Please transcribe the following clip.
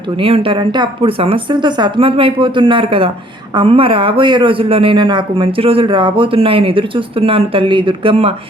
ఉంటారు. అంటే అప్పుడు సమస్యలతో సతమతమైపోతున్నారు కదా. అమ్మ రాబోయే రోజుల్లోనైనా నాకు మంచి రోజులు రాబోతున్నాయని ఎదురు చూస్తున్నాను తల్లి దుర్గమ్మ.